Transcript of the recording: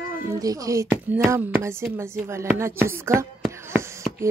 देखिए इतना मज़े मज़े वाला ना चुस्का। ये।